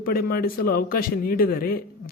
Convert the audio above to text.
ಮಾಡಿಸಲು ಅವಕಾಶ ನೀಡಿದರೆ.